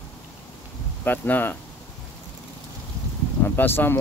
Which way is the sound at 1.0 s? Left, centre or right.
Left.